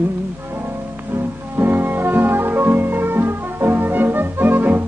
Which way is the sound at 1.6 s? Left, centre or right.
Right.